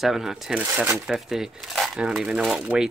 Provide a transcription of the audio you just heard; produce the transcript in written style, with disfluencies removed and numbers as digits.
Tin of 750. I don't even know what weight.